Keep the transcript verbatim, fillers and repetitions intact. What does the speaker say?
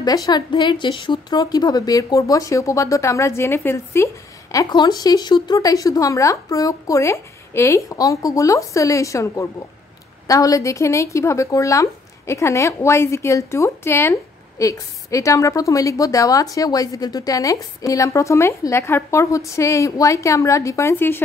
ব্যাসার্ধের যে সূত্র কিভাবে বের করব সে উপপাদ্যটা আমরা জেনে ফেলছি। এখন সেই সূত্রটাই শুধু আমরা প্রয়োগ করে এই অঙ্কগুলো সলিউশন করব। তাহলে দেখে নেই কিভাবে করলাম। এখানে y is equal to tan x, এটা আমরা প্রথমে লিখব, দেওয়া আছে y is equal to tan x নিলাম প্রথমে। লেখার পর হচ্ছে এই ওয়াইকে আমরা ডিফারেন্সিয়েশন।